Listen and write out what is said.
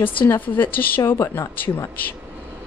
Just enough of it to show, but not too much.